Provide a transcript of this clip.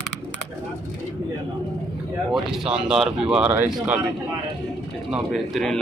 बहुत ही शानदार व्यू आ रहा है इसका भी, इतना बेहतरीन।